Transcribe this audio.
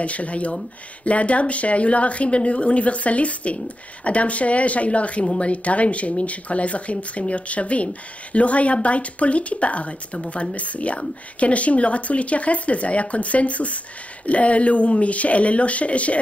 של היום, לאדם שהיו לו ערכים אוניברסליסטיים, אדם שהיו לו ערכים הומניטריים, שהאמין שכל האזרחים צריכים להיות שווים. לא היה בית פוליטי בארץ במובן מסוים, כי אנשים לא רצו להתייחס לזה, היה קונסנזוס לאומי שאלה לא.